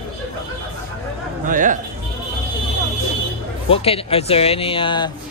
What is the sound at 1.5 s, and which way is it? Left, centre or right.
Speech, right.